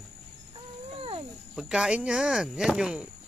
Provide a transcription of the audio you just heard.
Ayan. Pagkain yan. Yan yung.